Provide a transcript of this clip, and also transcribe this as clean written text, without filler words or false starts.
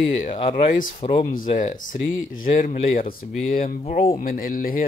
Arise from the three germ layers، بينبعوا من اللي هي.